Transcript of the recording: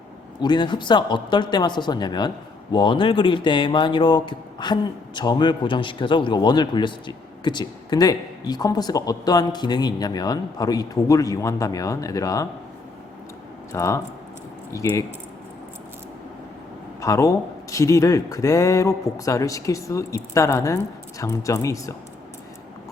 우리는 흡사 어떨 때만 썼었냐면 원을 그릴 때만 이렇게 한 점을 고정시켜서 우리가 원을 돌렸었지. 그치? 근데 이 컴퍼스가 어떠한 기능이 있냐면 바로 이 도구를 이용한다면 얘들아, 자, 이게 바로 길이를 그대로 복사를 시킬 수 있다라는 장점이 있어.